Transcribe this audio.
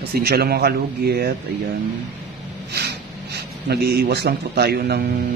Pasensya lang mga kalugit. Ayan. Nag-iiwas lang po tayo ng